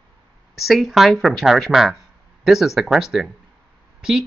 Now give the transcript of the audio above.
Say hi from Cherish Math. This is the question. P.